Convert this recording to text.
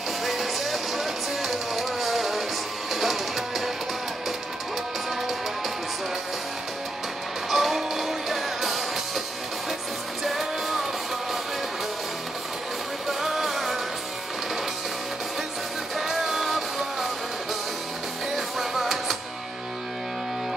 Made his entrance in a hearse, but the night in black, robes all went berserk. Oh yeah, this is a tale of Robin Hood in reverse. This is a tale of Robin Hood in reverse.